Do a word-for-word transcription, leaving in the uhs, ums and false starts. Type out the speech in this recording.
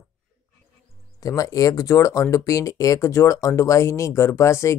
તેમાં એક જોડ અંડપિંડ, એક જોડ અંડવાહિની, ગર્ભાશય.